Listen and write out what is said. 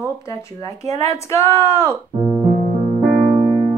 Hope that you like it. Let's go!